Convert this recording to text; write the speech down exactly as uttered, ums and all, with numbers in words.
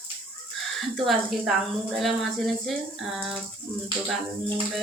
তো আজকে গাংমৌরালা মাছ এনেছে, তো গাংমৌরালা।